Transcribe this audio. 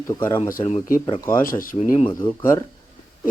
Tukaram Hasanmukhi, Prakash, Ashwini, Madhukar.